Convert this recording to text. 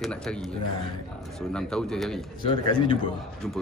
Nak cari. So 6 tahun saya cari. So dekat sini jumpa. Jumpa.